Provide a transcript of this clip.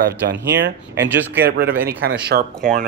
I've done here, and just get rid of any kind of sharp corner.